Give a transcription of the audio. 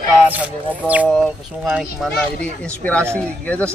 Sambil ngobrol ke sungai kemana, jadi inspirasi. Kita.